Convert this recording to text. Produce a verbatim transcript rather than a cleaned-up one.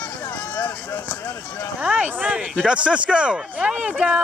Nice. You got Cisco. There you go.